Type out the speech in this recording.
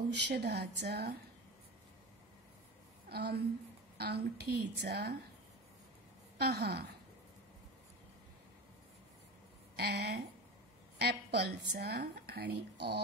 औषधाचा, अंगठीचा, आहा, ॲ ॲपलचा आणि.